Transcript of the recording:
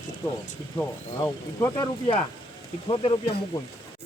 78, 9, 78 રૂપિયા, 78 રૂપિયા મૂકું.